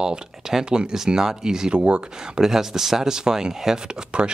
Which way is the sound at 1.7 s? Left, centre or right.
Right.